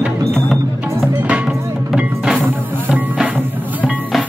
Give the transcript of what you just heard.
(no speech)